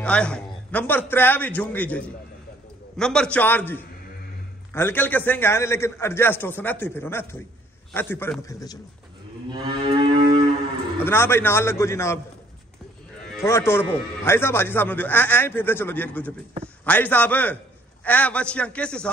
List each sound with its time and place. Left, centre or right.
0.0 s a man's voice: centre
9.5 s moo: centre
11.1 s a man's voice: centre
13.4 s a man's voice: centre